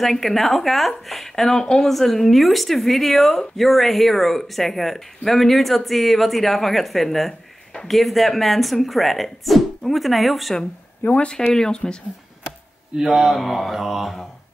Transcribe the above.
Zijn kanaal gaat en dan onder zijn nieuwste video "You're a hero" zeggen. Ik ben benieuwd wat hij daarvan gaat vinden. Give that man some credit. We moeten naar Hilversum. Jongens, gaan jullie ons missen? Ja, nou, ja.